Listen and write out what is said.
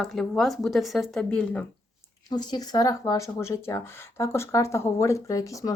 У вас буде все стабільно у всіх сферах вашого життя. Також карта говорить про якісь,